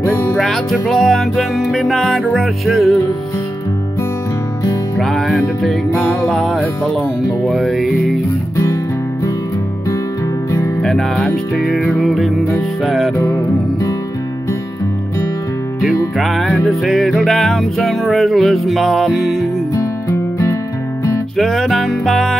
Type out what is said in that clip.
With droughts of floods and midnight rushes, trying to take my life along the way. And I'm still in the saddle, still trying to settle down some restless mom. Said I'm by.